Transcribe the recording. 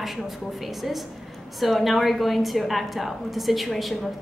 School faces. So now we're going to act out what the situation looked